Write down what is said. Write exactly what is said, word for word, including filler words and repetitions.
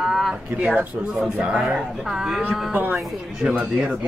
Aqui tem absorção de ar, Ah, de banho. Geladeira.